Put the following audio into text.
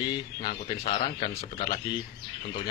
Ngangkutin sarang dan sebentar lagi tentunya.